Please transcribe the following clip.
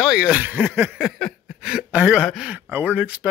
Tell you, I weren't expecting.